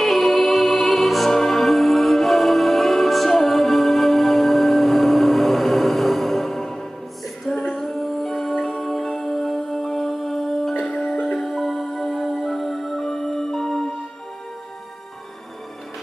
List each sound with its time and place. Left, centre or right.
0.0 s music: centre